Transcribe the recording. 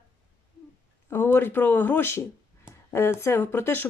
Говорить про гроші. Це про те, що.